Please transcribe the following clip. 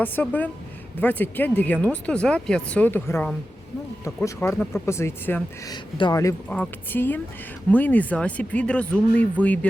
Засоби 25,90 за 500 грам. Ну, також гарна пропозиція. Далі в акції мийний засіб від «Розумний вибір».